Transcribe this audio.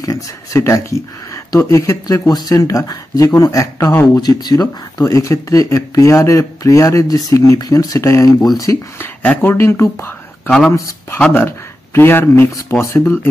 সেটা কি? তো এক্ষেত্রে কোশ্চেনটা যে কোনো একটা হওয়া উচিত ছিল। তো এক্ষেত্রে প্রেয়ারের যে সিগনিফিকেন্স সেটাই আমি বলছি। According to Kalam's father, prayer makes possible.